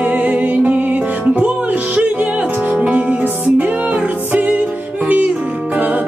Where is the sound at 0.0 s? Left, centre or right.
Right.